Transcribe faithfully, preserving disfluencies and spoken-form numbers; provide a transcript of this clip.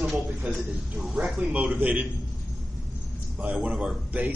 Because it is directly motivated by one of our base.